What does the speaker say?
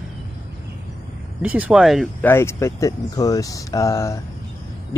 This is what I expected because.